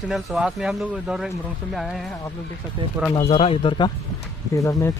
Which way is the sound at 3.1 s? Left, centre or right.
Left.